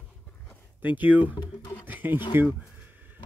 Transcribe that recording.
Thank you. Thank you.